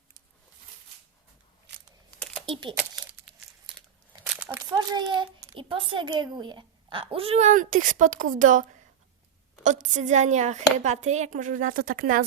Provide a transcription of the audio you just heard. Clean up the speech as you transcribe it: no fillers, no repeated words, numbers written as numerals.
I 5. Otworzę je i posegreguję. A użyłam tych spodków do odcedzania herbaty, jak można to tak nazwać.